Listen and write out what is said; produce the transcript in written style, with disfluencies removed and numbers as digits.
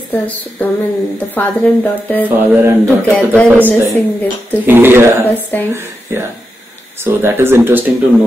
I mean, the father and daughter Father and daughter for the first together in a time. single together the first time. Yeah. So that is interesting to know.